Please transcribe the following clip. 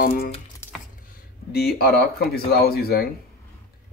The other computers I was using.